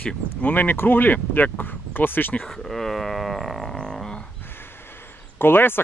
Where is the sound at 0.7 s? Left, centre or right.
Left.